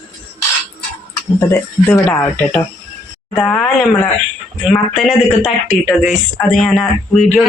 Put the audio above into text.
അപ്പം ഇതിവിടെ ആവട്ടെ കേട്ടോ. ഇതാ നമ്മളെ മത്തനതൊക്കെ തട്ടിട്ടോ ഗൈസ്. അത് ഞാൻ ആ വീഡിയോ.